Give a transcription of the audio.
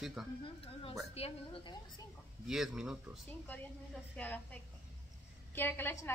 Unos 10 minutos, te veo 5. 10 minutos. 5 o 10 minutos que haga efecto. ¿Quiere que le eche la